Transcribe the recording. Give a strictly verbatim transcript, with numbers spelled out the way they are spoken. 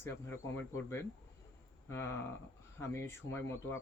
আপনারা কমেন্ট করবেন, আমি সময় মতো।